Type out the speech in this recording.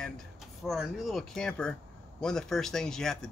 And for our new little camper, one of the first things you have to